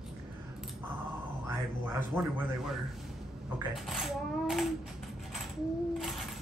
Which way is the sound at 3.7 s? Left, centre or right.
Centre.